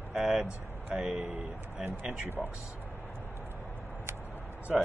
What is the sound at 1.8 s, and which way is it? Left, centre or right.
Speech, right.